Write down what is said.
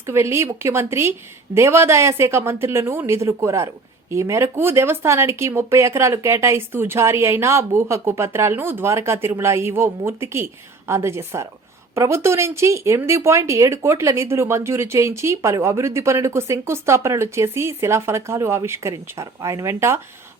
వెళ్లి ముఖ్యమంత్రి, దేవాదాయ శాఖ మంత్రులను నిధులు కోరారు. ఈ మేరకు దేవస్థానానికి 30 ఎకరాలు కేటాయిస్తూ జారీ అయిన భూ హక్కు పత్రాలను ద్వారకా తిరుమల ఈవో మూర్తికి అందజేశారు. ప్రభుత్వం నుంచి 8.7 కోట్ల నిధులు మంజూరు చేయించి పలు అభివృద్ధి పనులకు శంకుస్థాపనలు చేసి శిలాఫలకాలు ఆవిష్కరించారు. ఆయన వెంట